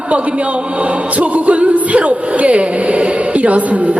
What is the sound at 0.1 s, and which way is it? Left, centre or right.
A man's voice, right.